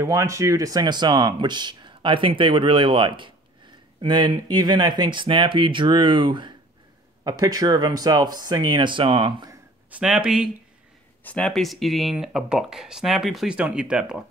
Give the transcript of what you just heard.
They want you to sing a song, which I think they would really like. And then even I think Snappy drew a picture of himself singing a song. Snappy's eating a book. Snappy, please don't eat that book.